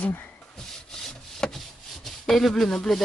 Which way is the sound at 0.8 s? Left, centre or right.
Centre.